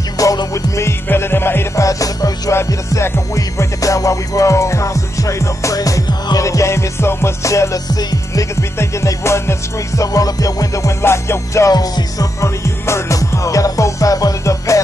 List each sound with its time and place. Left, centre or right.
0.2 s music: left
1.0 s music: left
1.8 s music: left
2.5 s music: left
11.7 s music: left